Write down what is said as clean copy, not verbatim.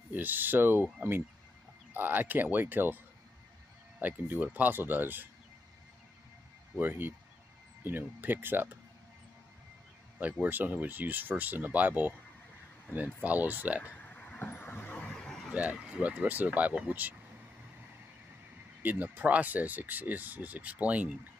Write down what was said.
is so, I mean, I can't wait till I can do what Apostle does, where he picks up like where something was used first in the Bible and then follows that throughout the rest of the Bible, which in the process is explaining.